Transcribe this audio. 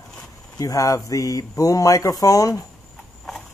You have the boom microphone.